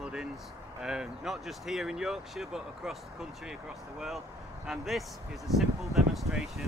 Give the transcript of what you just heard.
Buildings, not just here in Yorkshire but across the country, across the world. And this is a simple demonstration.